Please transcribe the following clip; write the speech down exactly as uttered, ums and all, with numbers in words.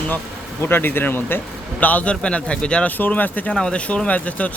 বুটা ডিজাইনের মধ্যে ব্লাউজের প্যানেল থাকবে। যারা শোরুমে আসতে চান, আমাদের শোরুম অ্যাড্রেসটা হচ্ছে।